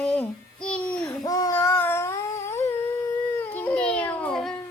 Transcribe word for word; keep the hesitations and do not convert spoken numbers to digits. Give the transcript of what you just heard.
กิน กินเดียว